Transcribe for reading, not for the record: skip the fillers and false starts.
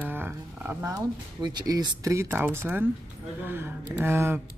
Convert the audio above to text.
Amount, which is 3,000.